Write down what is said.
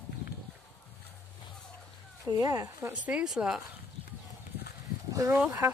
So yeah, that's these lot. They're all